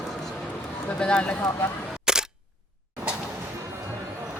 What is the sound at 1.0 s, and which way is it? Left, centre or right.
Speech, centre.